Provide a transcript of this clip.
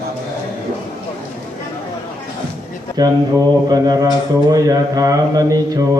จันโท ปัณณะระโส ยะถา มะณิ โช